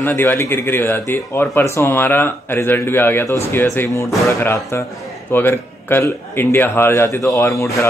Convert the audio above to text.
ना दिवाली किरकिरी हो जाती। और परसों हमारा रिजल्ट भी आ गया था, उसकी वजह से ही मूड थोड़ा ख़राब था। तो अगर कल इंडिया हार जाती तो और मूड ख़राब।